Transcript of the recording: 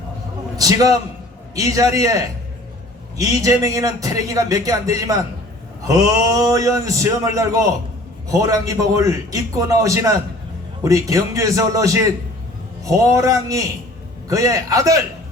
지금 이 자리에 이재명이는 테레기가 몇 개 안 되지만 허연 수염을 달고 호랑이복을 입고 나오시는 우리 경주에서 올라오신 호랑이 그의 아들.